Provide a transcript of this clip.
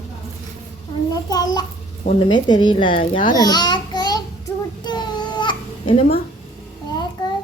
ஒன்றுமே தெரியல. யார் என்னம்மா?